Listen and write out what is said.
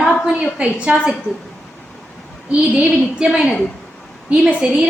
పరమాత్మని యొక్క ఇచ్ఛాశక్తి. ఈ దేవి నిత్యమైనది. ఈమె శరీరం.